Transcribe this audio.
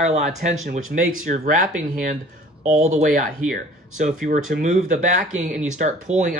A lot of tension, which makes your wrapping hand all the way out here. So if you were to move the backing and you start pulling